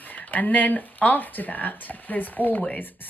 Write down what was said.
And then after that, there's always